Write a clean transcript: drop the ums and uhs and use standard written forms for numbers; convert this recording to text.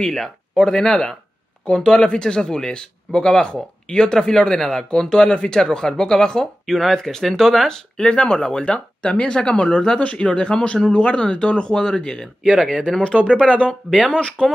Fila ordenada con todas las fichas azules boca abajo y otra fila ordenada con todas las fichas rojas boca abajo, y una vez que estén todas, les damos la vuelta. También sacamos los dados y los dejamos en un lugar donde todos los jugadores lleguen. Y ahora que ya tenemos todo preparado, veamos cómo